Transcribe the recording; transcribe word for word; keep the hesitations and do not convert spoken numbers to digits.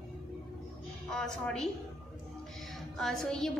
Sorry, सो ये।